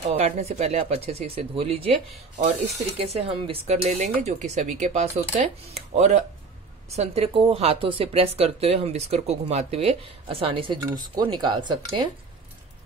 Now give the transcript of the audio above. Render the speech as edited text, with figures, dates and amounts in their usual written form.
और काटने से पहले आप अच्छे से इसे धो लीजिए। और इस तरीके से हम विस्कर ले लेंगे जो कि सभी के पास होता है, और संतरे को हाथों से प्रेस करते हुए हम विस्कर को घुमाते हुए आसानी से जूस को निकाल सकते हैं।